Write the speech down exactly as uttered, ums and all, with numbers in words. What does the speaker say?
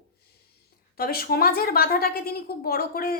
তবে সমাজের বাধাটাকে তিনি খুব বড় করে।